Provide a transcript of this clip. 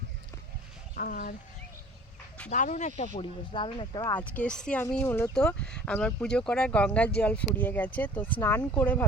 আর দারুণ একটা পরিবেশ, দারুণ একটা। আজকে এসেছি আমি মূলত আমার পুজো করার গঙ্গার জল ফুরিয়ে গেছে, তো স্নান করে।